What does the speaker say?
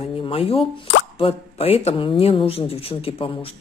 Не мое, поэтому мне нужен, девчонки, помощник.